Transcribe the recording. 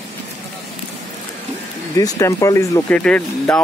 This temple is located down.